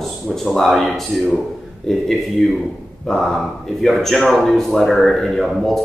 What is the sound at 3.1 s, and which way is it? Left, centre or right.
A man's voice, centre.